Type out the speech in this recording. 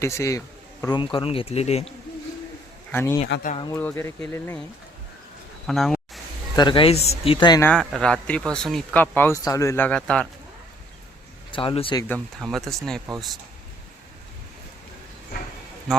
छोटीशी रूम करून घेतलेली आहे आणि आता आंघोळ वगैरे केलेली नाही, पण आंघोळ. तर गाईज, इथं आहे ना, रात्रीपासून इतका पाऊस चालू आहे, लगातार चालूच आहे, एकदम थांबतच नाही पाऊस.